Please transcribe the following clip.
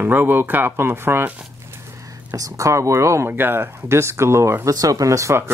RoboCop on the front. Got some cardboard. Oh my god, disc galore. Let's open this fucker